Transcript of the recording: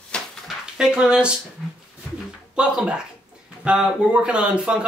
Hey Cleanlinesses, welcome back. We're working on Fun.